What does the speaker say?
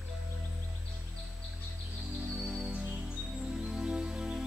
(no speech)